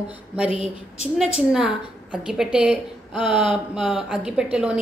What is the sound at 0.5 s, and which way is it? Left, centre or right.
Speech, left.